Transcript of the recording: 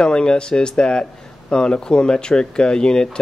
Telling us is that on a coulometric unit,